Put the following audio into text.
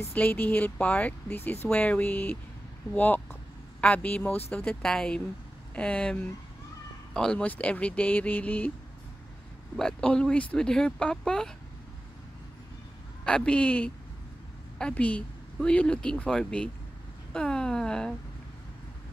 Is Ladyhill Park. This is where we walk Abby most of the time. Almost every day really. But always with her papa. Abby, Abby, who are you looking for, B? Ah.